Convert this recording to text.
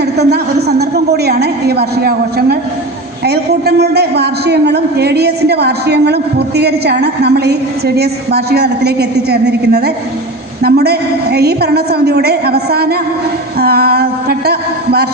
നടത്തുന്ന ഒരു സന്ദർഭം കൂടിയാണ് ഈ വാർഷികാഘോഷങ്ങൾ. അയൽക്കൂട്ടങ്ങളുടെ വാർഷികങ്ങളും ADSന്റെ വാർഷികങ്ങളും പൂർത്തീകരിച്ചാണ് നമ്മൾ ഈ CDS വാർഷിക തലത്തിലേക്ക് എത്തിച്ചേർന്നിരിക്കുന്നത്. നമ്മുടെ ഈ ഭരണസമിതിയുടെ അവസാന ഘട്ട വാർഷിക.